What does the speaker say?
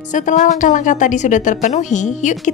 Setelah langkah-langkah tadi sudah terpenuhi, yuk kita